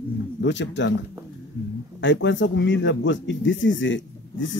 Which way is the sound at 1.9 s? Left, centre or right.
Left.